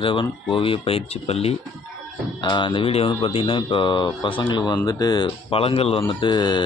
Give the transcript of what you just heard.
கதிரவன் ஓவிய பயிற்சி பள்ளி. இந்த வீடியோ வந்து பார்த்திங்கன்னா, இப்போ பசங்களுக்கு வந்துட்டு பழங்கள் வந்துட்டு.